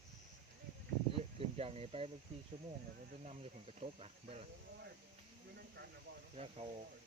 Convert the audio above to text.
เยอะขึ้นจากนี้ไปบ่กี่ชั่วโมงก็ไปนำอยู่พุ่นก็ตกล่ะเบิดล่ะ แล้วเขา